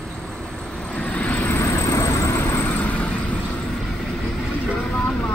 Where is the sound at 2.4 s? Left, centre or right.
Left.